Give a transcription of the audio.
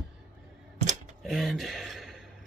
And